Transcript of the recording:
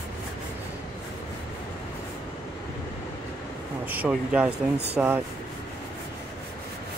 I'll show you guys the inside.